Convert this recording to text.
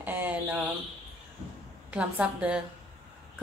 And clumps up the.